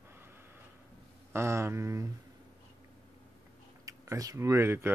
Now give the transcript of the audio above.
It's really good.